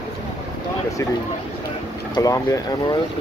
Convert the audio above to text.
You can see the Colombian emerald.